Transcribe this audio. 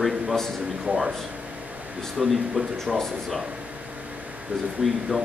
The buses and the cars. You still need to put the trestles up. Because if we don't